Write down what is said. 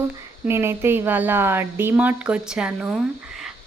నేనైతే ఇవాళ డీమార్ట్కి వచ్చాను.